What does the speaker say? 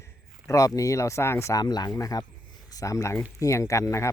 รอบนี้เราสร้างสามหลังนะครับสามหลังเฮียงกันนะครับ